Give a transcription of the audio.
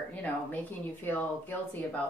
You know, making you feel guilty about